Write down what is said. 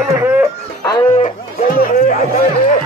۽ جن کي اسان کي.